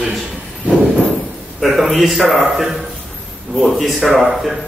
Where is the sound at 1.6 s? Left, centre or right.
Centre.